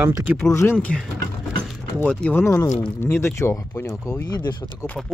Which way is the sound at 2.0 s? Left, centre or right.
Centre.